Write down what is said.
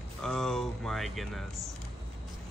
Oh my goodness.